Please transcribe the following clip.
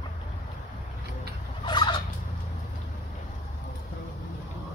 (no speech)